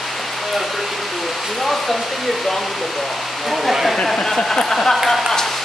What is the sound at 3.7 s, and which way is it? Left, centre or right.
Speech, centre.